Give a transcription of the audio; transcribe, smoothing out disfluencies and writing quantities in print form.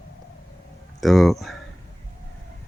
তো।